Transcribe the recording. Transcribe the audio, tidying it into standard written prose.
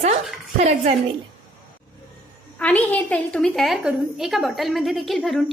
फरक जाणवेल. आणि हे तेल तुम्ही तयार करून एका बॉटलमध्ये देखील भरून.